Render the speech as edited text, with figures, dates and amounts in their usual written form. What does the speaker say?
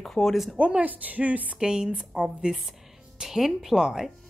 Quarters, almost 2 skeins of this 10 ply.